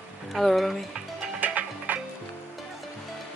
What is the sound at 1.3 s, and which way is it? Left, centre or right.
Music, right.